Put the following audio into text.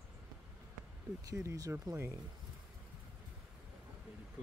The kiddies are playing.